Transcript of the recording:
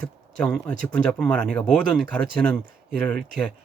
특정 직분자뿐만 아니라 모든 가르치는 일을 이렇게.